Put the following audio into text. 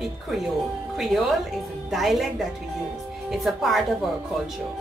Speak Creole. Creole is a dialect that we use. It's a part of our culture.